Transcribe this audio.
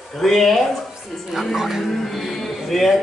Ruelle. Ruelle.